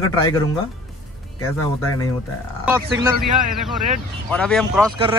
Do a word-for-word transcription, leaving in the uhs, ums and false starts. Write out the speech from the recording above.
Try करूंगा कैसा होता है नहीं होता है। अब सिग्नल दिया, ये देखो रेड, और अभी हम क्रॉस कर रहे हैं।